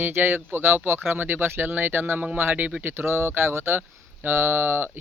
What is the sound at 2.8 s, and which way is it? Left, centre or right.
Speech, right.